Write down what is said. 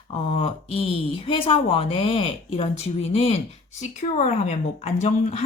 이 회사원의 이런 지위는 secure 하면 뭐 안정한.